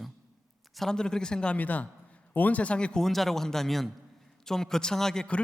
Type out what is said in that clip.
사람들은 그렇게 생각합니다. 온 세상의 구원자라고 한다면 좀 거창하게.